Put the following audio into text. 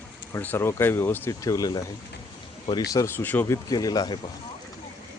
पण सर्व काही व्यवस्थित ठेवलेलं आहे. परिसर सुशोभित केलेला आहे पहा.